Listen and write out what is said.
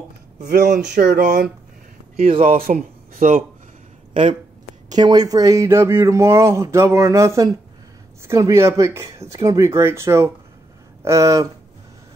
Villain shirt on. He is awesome. So, can't wait for AEW tomorrow. Double or Nothing. It's going to be epic. It's going to be a great show.